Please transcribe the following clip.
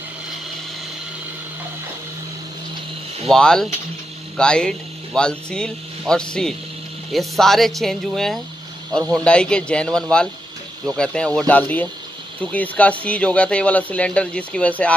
वाल, गाइड, वाल सील और सीट, ये सारे चेंज हुए हैं। और हुंडई के जेन्युइन वाल जो कहते हैं वो डाल दिए, क्योंकि इसका सीज हो गया था ये वाला सिलेंडर, जिसकी वजह से।